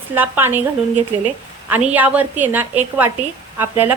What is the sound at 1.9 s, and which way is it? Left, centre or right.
A woman's voice, centre.